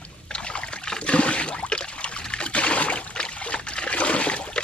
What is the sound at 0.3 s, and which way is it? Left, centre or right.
Trickle, left.